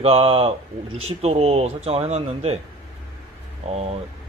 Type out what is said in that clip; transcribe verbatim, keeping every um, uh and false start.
제가 육십 도로 설정을 해놨는데 어,